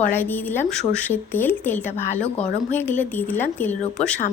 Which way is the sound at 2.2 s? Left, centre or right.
Left.